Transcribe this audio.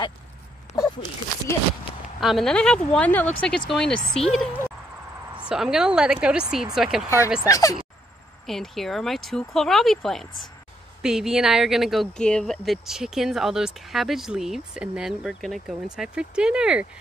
Hopefully you can see it. And then I have one that looks like it's going to seed. So I'm gonna let it go to seed so I can harvest that seed. And here are my two kohlrabi plants. Baby and I are gonna go give the chickens all those cabbage leaves, and then we're gonna go inside for dinner.